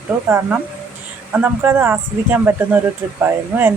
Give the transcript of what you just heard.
കാരണം നമുക്കത് ആസ്വദിക്കാൻ പറ്റുന്ന ഒരു ട്രിപ്പായിരുന്നു.